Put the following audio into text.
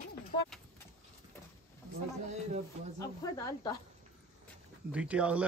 अब खोइ त अलि त। दुइटै अग्लो।